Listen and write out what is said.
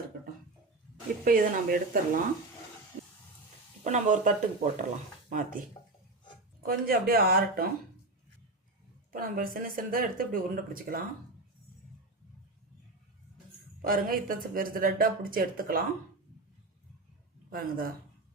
இருக்கட்டும். இப்போ இதை நம்ம எடுத்துடலாம். இப்போ நம்ம ஒரு தட்டுக்கு போட்டுடலாம் மாற்றி. கொஞ்சம் அப்படியே ஆறட்டும். இப்போ நம்ம சின்ன சின்னதாக எடுத்து இப்படி உருண்டை பிடிச்சிக்கலாம். பாருங்கள், இத்தனை பெருசு ரெட்டாக பிடிச்சி எடுத்துக்கலாம். பாருங்கதா.